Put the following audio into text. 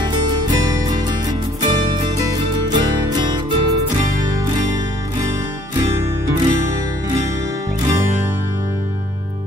(no speech)